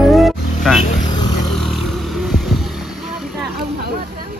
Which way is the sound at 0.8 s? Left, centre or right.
Centre.